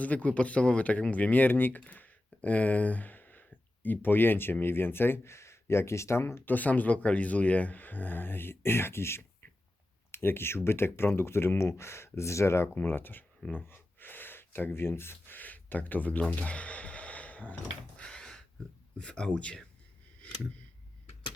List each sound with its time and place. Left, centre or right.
0.0 s speech: left
6.4 s speech: left
12.6 s speech: left
13.7 s a sound: left
15.4 s speech: left
18.0 s a sound: centre
18.9 s speech: centre